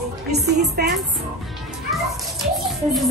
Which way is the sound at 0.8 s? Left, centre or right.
Right.